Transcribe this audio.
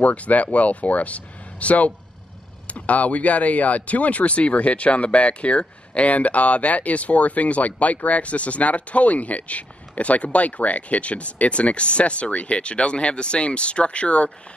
Works that well for us. So we've got a 2-inch receiver hitch on the back here, and that is for things like bike racks. This is not a towing hitch. It's like a bike rack hitch. It's an accessory hitch. It doesn't have the same structure.